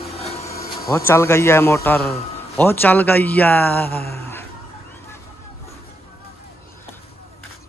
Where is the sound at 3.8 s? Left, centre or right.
Left.